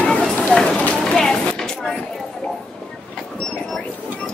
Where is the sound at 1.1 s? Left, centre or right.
Centre.